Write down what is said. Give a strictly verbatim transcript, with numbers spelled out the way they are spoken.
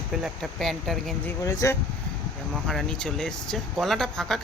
একটা প্যান্ট আর গেঞ্জি পরেছে, মহারানী চলে এসছে। গলাটা ফাঁকা।